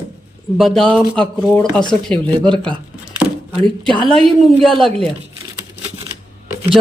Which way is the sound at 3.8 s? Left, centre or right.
Centre.